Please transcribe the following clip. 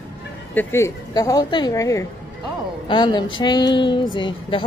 The fit. The whole thing right here. Oh. All them chains and the whole.